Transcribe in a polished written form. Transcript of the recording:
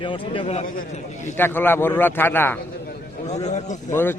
ইটাখোলা, বরুড়া থানা।